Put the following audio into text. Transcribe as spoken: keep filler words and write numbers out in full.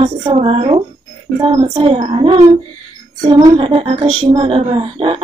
Masu sauraro, za mu tsaya a nan, sai mun haɗu a kashi na gaba.